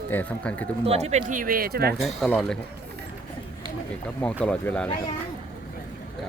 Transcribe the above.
แต่สำคัญคือต้องมอง ตัวที่เป็นทีเวใช่ไหม มองได้ตลอดเลยครับ โอเคครับมองตลอดเวลาเลยครับ